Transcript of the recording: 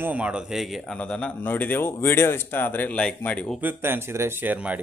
ಮಾಡೋದು ಹೇಗೆ ಅನ್ನೋದನ್ನು ನೋಡಿದೆವು. ವಿಡಿಯೋ ಇಷ್ಟ ಆದರೆ ಲೈಕ್ ಮಾಡಿ, ಉಪಯುಕ್ತ ಅನಿಸಿದರೆ ಶೇರ್ ಮಾಡಿ.